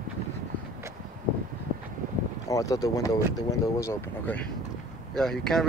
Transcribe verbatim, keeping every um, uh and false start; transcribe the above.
Oh, I thought the window, the window was open. Okay. Yeah, you can't.